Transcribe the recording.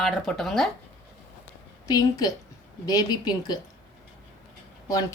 Order போட்டவங்க pink, baby pink 1.